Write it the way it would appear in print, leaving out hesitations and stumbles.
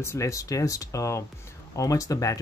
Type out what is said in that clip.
Let's test how much the battery.